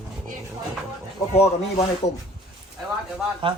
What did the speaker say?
ก็พอกับนี่บ่ในต้ม ไอ้ว่านไอ้ว่าน ฮะ